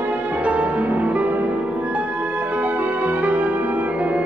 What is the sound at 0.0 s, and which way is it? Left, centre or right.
Music, right.